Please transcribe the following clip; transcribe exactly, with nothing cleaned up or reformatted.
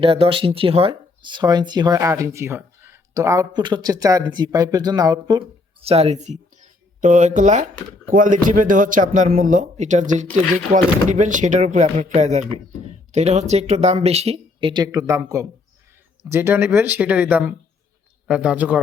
এটা দশ ইঞ্চি হয়, ছয় ইঞ্চি হয়, আট ইঞ্চি হয়। তো আউটপুট হচ্ছে চার ইঞ্চি, পাইপের জন্য আউটপুট চার ইঞ্চি। তো এগুলা কোয়ালিটি ভেদে হচ্ছে আপনার মূল্য, এটা যে যে কোয়ালিটি নেবেন সেটার উপরে আপনার প্রাইস আসবে। তো এটা হচ্ছে একটু দাম বেশি, এটা একটু দাম কম, যেটা নেবেন সেটারই দাম ধার্য করা।